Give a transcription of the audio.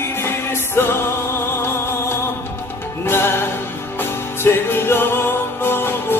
써. 난 책을 더 못.